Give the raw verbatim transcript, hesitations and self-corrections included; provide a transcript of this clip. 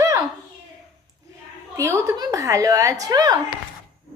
তিউ, তুমি ভালো আছো?